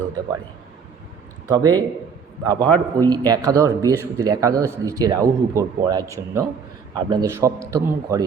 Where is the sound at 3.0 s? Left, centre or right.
Centre.